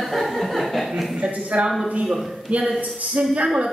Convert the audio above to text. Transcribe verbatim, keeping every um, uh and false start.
Cioè, ci sarà un motivo. Mi hanno detto, ci sentiamo la